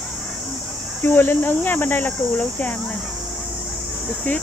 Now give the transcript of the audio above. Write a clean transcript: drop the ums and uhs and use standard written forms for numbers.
Chùa Linh Ứng nha, bên đây là Cù Lao Chàm nè. Phía.